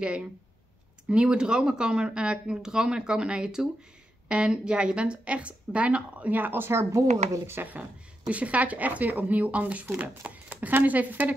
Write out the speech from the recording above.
Idee. Nieuwe dromen komen naar je toe. En ja, je bent echt bijna, ja, als herboren, wil ik zeggen. Dus je gaat je echt weer opnieuw anders voelen. We gaan eens even verder.